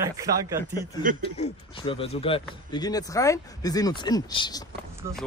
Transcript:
Kranker Titel. Ich schwör, wäre so geil. Wir gehen jetzt rein, wir sehen uns innen. So.